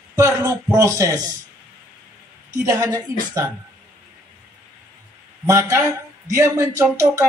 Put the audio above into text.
Perlu proses, tidak hanya instan. Maka dia mencontohkan.